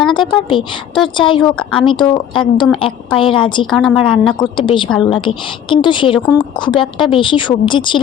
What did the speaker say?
বানাতে পারবে? তো যাই হোক, আমি তো একদম এক পায়ে রাজি, কারণ আমার রান্না করতে বেশ ভালো লাগে। কিন্তু সেরকম খুব একটা বেশি সবজি ছিল।